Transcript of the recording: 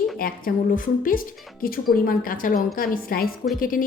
এক চামচ রসুন পেস্ট, কিছু পরিমাণ কাঁচা লঙ্কা আমি স্লাইস করে কেটে।